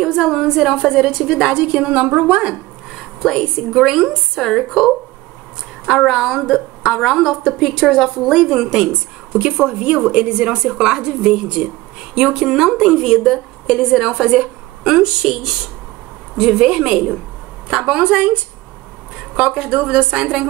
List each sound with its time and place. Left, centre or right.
0.0 s a woman's voice: centre
1.5 s a woman's voice: centre
3.2 s a woman's voice: centre
12.9 s a woman's voice: centre
14.3 s a woman's voice: centre
16.3 s a woman's voice: centre
19.3 s a woman's voice: centre